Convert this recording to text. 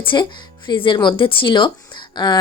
ফ্রিজের মধ্যে ছিল। আর।